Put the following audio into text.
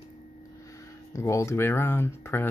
Go all the way around, press.